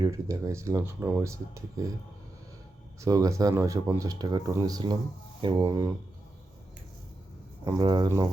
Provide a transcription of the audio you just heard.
ভিডিওটি দেখাইছিলাম সোনামসজিদ থেকে চৌগাছা 950 টাকা টোল নিয়েছিলাম এবং আমরা।